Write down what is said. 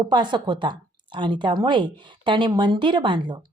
उपासक होता आणि त्यामुळे त्याने मंदिर बांधलं.